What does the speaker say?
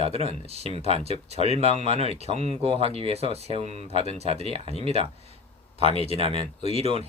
자들은 심판, 즉 절망만을 경고하기 위해서 세움받은 자들이 아닙니다. 밤이 지나면 의로운